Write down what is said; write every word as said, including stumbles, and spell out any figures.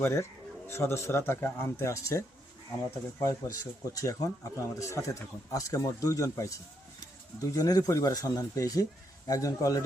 পরিবারের সদস্যরা তাকে আনতে আসছে, আমরা তাকে ক্রয় করছি এখন। আপনারা আমাদের সাথে থাকুন। আজকে মোট দুইজন পাইছি, দুইজনেরই পরিবারের সন্ধান পেয়েছি। একজনকে অলরেডি।